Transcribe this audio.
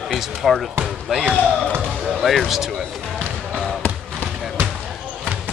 He's part of the layers to it. And